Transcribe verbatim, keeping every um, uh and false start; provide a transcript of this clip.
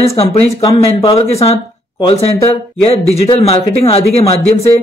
Companies come man power के साथ call centre या डिजिटल मार्केटिंग आदि के माध्यम से।